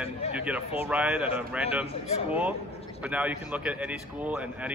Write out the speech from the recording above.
And you get a full ride at a random school, but now you can look at any school and any